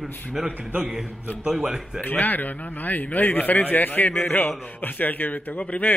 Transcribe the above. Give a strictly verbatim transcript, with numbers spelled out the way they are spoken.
primero el que le toque, son todos iguales, da igual. Claro, no, no hay, no hay Da igual, no hay, diferencia de no hay género. protocolo. O sea, el que me tocó primero.